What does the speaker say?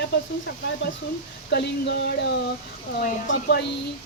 पासून सकाळपासून कलिंगड, पपई.